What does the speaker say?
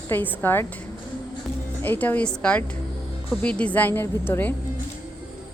একটা স্কার্ট, এইটাও স্কার্ট, খুবই ডিজাইনের ভিতরে।